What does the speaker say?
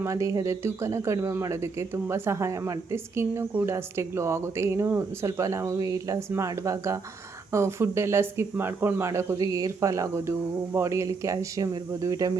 ನಮ್ಮ ದೇಹದ ತೂಕನ ಕಡಿಮೆ ಮಾಡೋದಕ್ಕೆ ತುಂಬ ಸಹಾಯ ಮಾಡುತ್ತೆ. ಸ್ಕಿನ್ನು ಕೂಡ ಅಷ್ಟೇ ಗ್ಲೋ ಆಗುತ್ತೆ. ಏನೋ ಸ್ವಲ್ಪ ನಾವು ವೆಯ್ಟ್ ಲಾಸ್ ಮಾಡುವಾಗ ಫುಡ್ಡೆಲ್ಲ ಸ್ಕಿಪ್ ಮಾಡ್ಕೊಂಡು ಮಾಡೋಕ್ಕೋದ್ರೆ ಹೇರ್ ಫಾಲ್ ಆಗೋದು, ಬಾಡಿಯಲ್ಲಿ ಕ್ಯಾಲ್ಶಿಯಮ್ ಇರ್ಬೋದು, ವಿಟಮಿನ್.